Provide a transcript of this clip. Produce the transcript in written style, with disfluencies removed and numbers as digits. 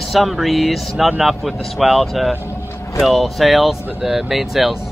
Some breeze, not enough with the swell to fill sails, but the mainsail's